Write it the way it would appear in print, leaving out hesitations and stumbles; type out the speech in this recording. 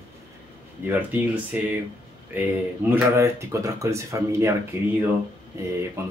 Divertirse. Muy rara vez te encontrás con ese familiar querido cuando.